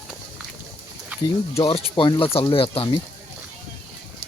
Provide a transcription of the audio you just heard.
King George पॉईंटला चाललो आहे आता आम्ही.